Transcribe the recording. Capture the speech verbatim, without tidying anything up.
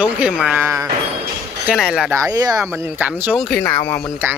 Xuống khi mà cái này là để mình cầm xuống khi nào mà mình cần.